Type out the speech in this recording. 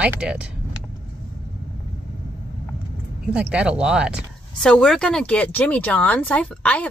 Liked it. You like that a lot. So we're gonna get Jimmy John's. I have